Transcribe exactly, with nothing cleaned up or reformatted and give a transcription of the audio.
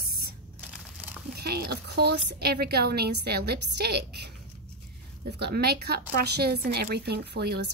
Okay, of course, every girl needs their lipstick. We've got makeup brushes and everything for you as